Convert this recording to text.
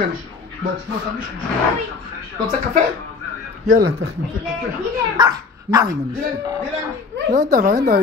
בוא, בוא, תמישהו. אתה רוצה קפה? יאללה, תכין. מים אני. דילן, דילן. לא דבר, אין דבר.